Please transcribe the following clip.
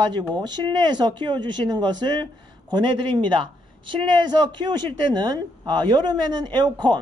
가지고 실내에서 키워주시는 것을 권해드립니다. 실내에서 키우실 때는 여름에는 에어컨,